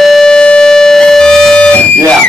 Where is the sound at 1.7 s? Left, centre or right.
Left.